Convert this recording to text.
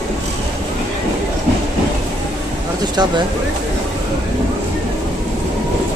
அடுத்த ஸ்டாப்பு.